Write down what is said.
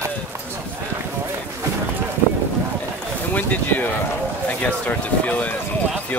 And when did you, I guess, start to feel it and feel